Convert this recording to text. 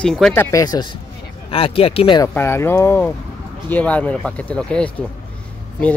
50 pesos. Aquí, aquí mero, para no llevármelo, para que te lo quedes tú. Miren.